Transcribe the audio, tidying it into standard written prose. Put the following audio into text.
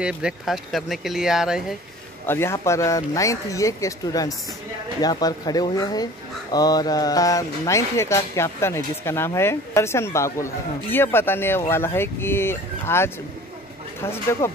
Breakfast करने के लिए आ रहे हैं और यहाँ पर 9th ये के स्टूडेंट्स यहाँ पर खड़े हुए हैं और 9th ये का कैप्टन है जिसका नाम है दर्शन बागुल। ये बताने वाला है कि आज थर्सडे को।